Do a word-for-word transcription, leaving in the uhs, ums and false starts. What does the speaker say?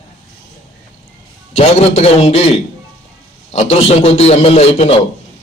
జాగ్రత్తగా ఉండి అదృష్టం కొద్దీ ఎమ్మెల్యే అయిపోయినావు.